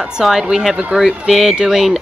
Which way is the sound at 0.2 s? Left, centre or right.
Centre.